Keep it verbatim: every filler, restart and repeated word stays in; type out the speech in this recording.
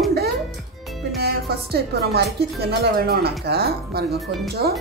பூண்டு பின்ன ஃபஸ்ட்டு இப்போ நம்ம அரைக்கிறதுக்கு என்னெல்லாம் வேணும்னாக்கா பாருங்க, கொஞ்சம்.